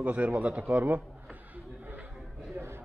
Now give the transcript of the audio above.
Azért van letakarva.